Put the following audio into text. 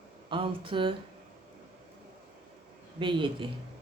6 ve 7.